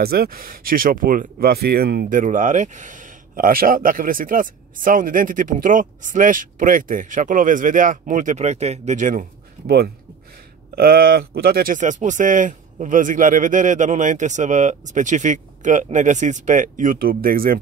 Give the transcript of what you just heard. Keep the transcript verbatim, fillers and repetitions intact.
Și shop-ul va fi în derulare. Așa, dacă vreți să intrați, soundidentity punct ro slash proiecte și acolo veți vedea multe proiecte de genul. Bun. Uh, cu toate acestea spuse, vă zic la revedere, dar nu înainte să vă specific că ne găsiți pe YouTube, de exemplu.